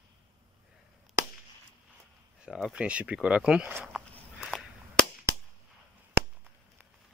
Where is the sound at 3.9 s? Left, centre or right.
Centre.